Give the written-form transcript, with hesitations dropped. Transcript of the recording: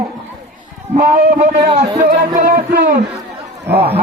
মা ও বোনেরা চলে চলে আসুন।